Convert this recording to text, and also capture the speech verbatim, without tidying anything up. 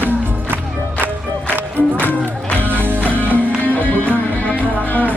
ขอบคุณมากนะครับน่ารักมาก